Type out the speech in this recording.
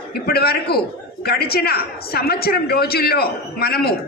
ఇప్పటి వరకు గడిచిన సంవత్సరం రోజుల్లో మనము.